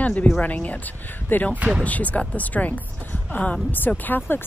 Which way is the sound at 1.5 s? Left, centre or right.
Centre.